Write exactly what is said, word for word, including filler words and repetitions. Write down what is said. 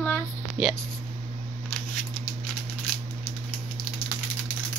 Last? Yes.